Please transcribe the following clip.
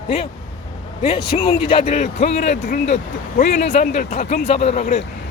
예? 예? 신문기자들 그런데 모여있는 사람들 다 검사받으라 그래.